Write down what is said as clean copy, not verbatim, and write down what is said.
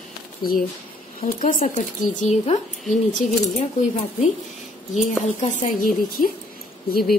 ये हल्का सा कट कीजिएगा, ये नीचे गिर गया, कोई बात नहीं। ये हल्का सा, ये देखिए, ये।